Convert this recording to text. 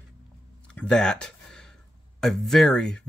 that I very,